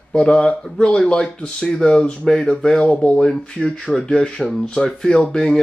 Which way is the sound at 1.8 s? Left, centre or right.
Centre.